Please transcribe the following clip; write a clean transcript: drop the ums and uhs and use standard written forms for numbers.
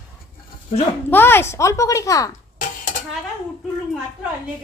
বস, অল্প করে খা। খারা উঠুলু মাত্র।